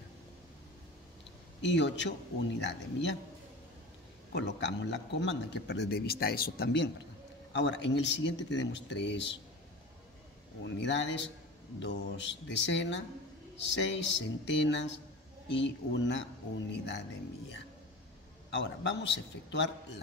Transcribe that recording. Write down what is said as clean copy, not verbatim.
Y 8 unidades de millar. Colocamos la coma, no hay que perder de vista eso también, ¿verdad? Ahora, en el siguiente tenemos 3 unidades, 2 decenas, 6 centenas y una unidad de millar. Ahora, vamos a efectuar la